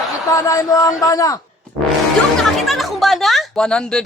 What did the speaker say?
Kita na imo ang bana. Dong, nakakita na kong bana? 100.